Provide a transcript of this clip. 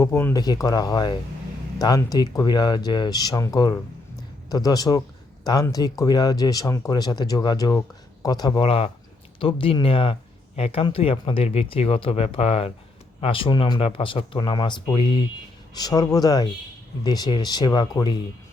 গোপন রেখে করা হয়। তান্ত্রিক কবিরাজ শঙ্কর। তো দর্শক, তান্ত্রিক কবিরাজ শঙ্করের সাথে যোগাযোগ, কথা বলা, তবদির নেওয়া একান্তই আপনাদের ব্যক্তিগত ব্যাপার। আসুন আমরা পাঁচ ওয়াক্ত নামাজ পড়ি, সর্বদাই দেশের সেবা করি।